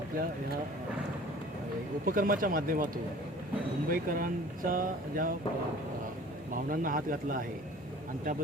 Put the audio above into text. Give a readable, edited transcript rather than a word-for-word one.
आपल्या ह्या उपक्रमाच्या माध्यमातून मुंबईकरांचा ज्या भावनांना हात घातला आहे आणि त्याबद्दल.